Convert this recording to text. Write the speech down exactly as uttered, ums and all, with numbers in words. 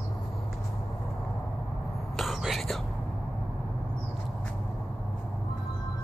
Where'd it go?